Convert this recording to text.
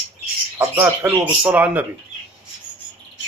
حبات حلوة بالصلاة على النبي.